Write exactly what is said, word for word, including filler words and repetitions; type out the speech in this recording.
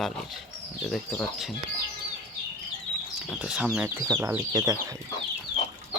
লালির, যে দেখতে পাচ্ছেন। একটু সামনের থেকে লালিকে দেখাই।